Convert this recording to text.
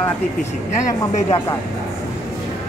Melatih fisiknya yang membedakan.